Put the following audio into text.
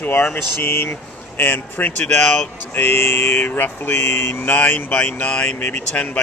To our machine and printed out a roughly 9 by 9, maybe 10 by